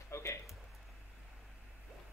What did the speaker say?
Okay.